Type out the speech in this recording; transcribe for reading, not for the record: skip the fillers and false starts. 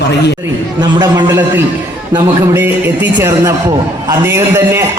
പറയുക. നമ്മുടെ മണ്ഡലത്തിൽ നമുക്കിവിടെ എത്തിച്ചേർന്നപ്പോൾ അദ്ദേഹം തന്നെ.